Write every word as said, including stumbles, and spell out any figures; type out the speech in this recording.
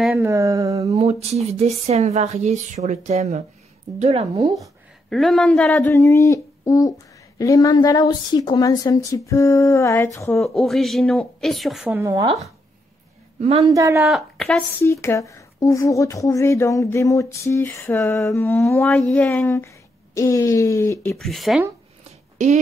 Même euh, motif, dessin varié sur le thème de l'amour. Le mandala de nuit où les mandalas aussi commencent un petit peu à être originaux et sur fond noir. Mandala classique où vous retrouvez donc des motifs euh, moyens et, et plus fins. Et